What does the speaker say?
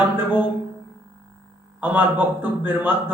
দেব আমার বক্তব্যের মাধ্যমে।